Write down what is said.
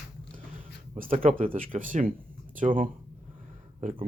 Ось така плиточка. Всім цього рекомендую.